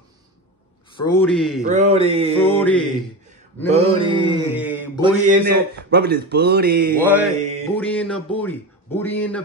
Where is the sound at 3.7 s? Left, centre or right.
Centre.